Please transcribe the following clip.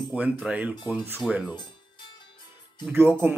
Encuentra el consuelo. Yo como